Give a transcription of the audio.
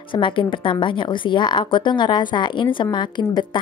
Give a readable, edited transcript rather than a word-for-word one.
Semakin bertambahnya usia, aku tuh ngerasain semakin betah.